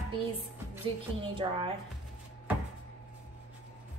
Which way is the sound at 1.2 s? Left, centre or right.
Centre.